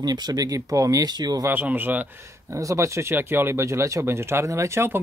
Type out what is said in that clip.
Przebiegi po mieście i uważam, że zobaczycie, jaki olej będzie leciał, będzie czarny leciał.